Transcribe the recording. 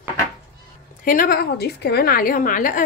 هنا بقى هضيف كمان عليها معلقه.